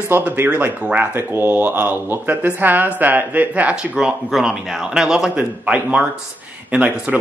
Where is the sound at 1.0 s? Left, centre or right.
Right.